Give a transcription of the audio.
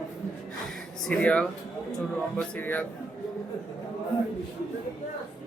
Serial, প্রচুর লম্বা serial.